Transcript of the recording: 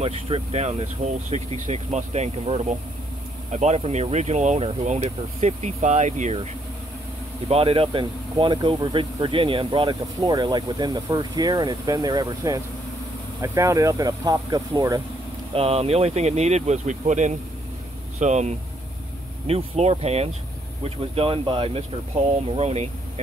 Much stripped down this whole 66 Mustang convertible. I bought it from the original owner who owned it for 55 years. He bought it up in Quantico, Virginia, and brought it to Florida like within the first year, and it's been there ever since. I found it up in Apopka, Florida. The only thing it needed was we put in some new floor pans, which was done by Mr. Paul Maroney.